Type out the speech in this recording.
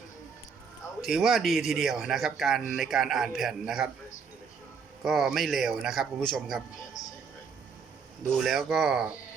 ถือว่าดีทีเดียวนะครับ ในการอ่านแผ่นนะครับ ก็ไม่เลวนะครับคุณผู้ชมครับ ดูแล้วก็